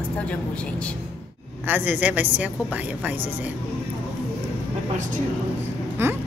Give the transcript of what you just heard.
Pastel de angu, gente. A Zezé vai ser a cobaia. Vai, Zezé. Vai partir? Hum?